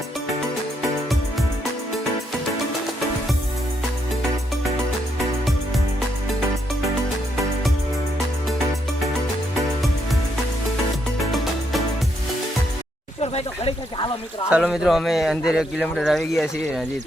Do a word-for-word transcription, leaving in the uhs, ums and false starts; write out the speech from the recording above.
ચાલો મિત્રો, અમે અંદર એક કિલોમીટર આવી ગયા છીએ હજી.